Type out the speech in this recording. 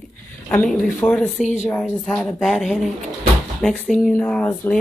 I mean, before the seizure, I just had a bad headache. Next thing you know, I was laying.